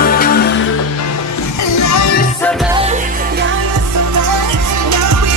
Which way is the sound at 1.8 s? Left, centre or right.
Left.